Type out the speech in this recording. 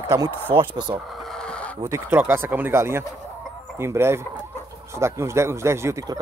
Tá muito forte, pessoal. Eu vou ter que trocar essa cama de galinha em breve. Daqui uns 10 dias eu tenho que trocar.